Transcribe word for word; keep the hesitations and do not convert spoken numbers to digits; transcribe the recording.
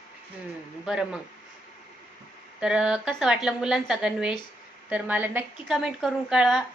हम्म, बरं मग तर कसं वाटलं मुलांचा गणवेश, तर मला नक्की कमेंट करून कळवा.